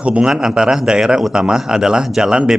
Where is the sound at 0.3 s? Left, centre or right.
Centre.